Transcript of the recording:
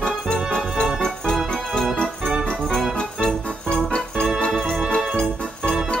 (no speech)